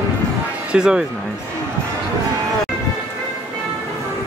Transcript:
She's always nice.